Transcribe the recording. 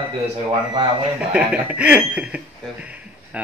Từ Sài Gòn qua ông ấy mở hàng.